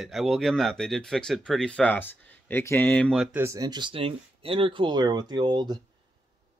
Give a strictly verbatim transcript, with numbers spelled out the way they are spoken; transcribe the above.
I will give them that. They did fix it pretty fast. It came with this interesting intercooler with the old